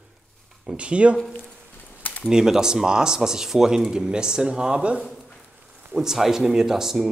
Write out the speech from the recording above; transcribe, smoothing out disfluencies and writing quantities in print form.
Und hier nehme das Maß, was ich vorhin gemessen habe, und zeichne mir das nun.